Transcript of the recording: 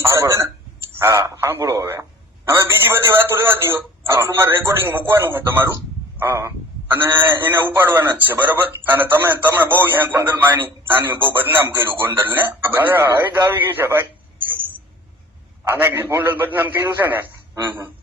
ઈચ્છા છે ને? હા, સાંભળો હવે. હવે બીજી બધી વાતો રહેવા દ્યો. આટલું મારે રેકોર્ડિંગ મૂકવાનું છે તમારું. અને એને ઉપાડવાના જ છે, બરાબર? અને તમે બહુ અહીંયા ગોંડલમાં આની બહુ બદનામ કર્યું ગોંડલને. આ બધી અરે, હૈદ આવી ગયું છે ભાઈ. આને ગોંડલ બદનામ કર્યું છે ને. હમ હમ.